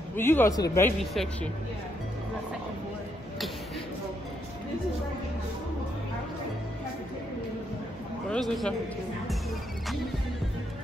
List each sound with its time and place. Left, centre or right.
0.1 s speech: centre
8.3 s a man's voice: centre